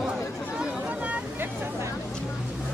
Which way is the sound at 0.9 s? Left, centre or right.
Centre.